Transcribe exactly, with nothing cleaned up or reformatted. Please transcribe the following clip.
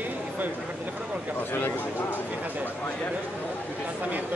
Y fue el primer teléfono con el que Oh, so like Fíjate, lanzamiento.